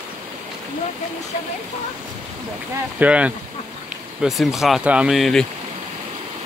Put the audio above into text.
נו, אתם נשארים פה? כן, בשמחה, תאמיני לי.